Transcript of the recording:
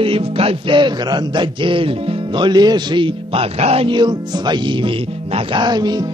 В кафе «Гранд-отель», но леший поганил своими ногами.